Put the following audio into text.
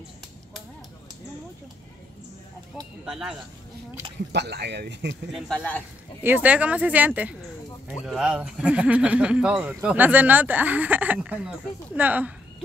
No mucho. Empalaga. Empalaga, dije. La empalaga. ¿Y usted cómo se siente? Enlodado. Todo, todo. No se nota. No.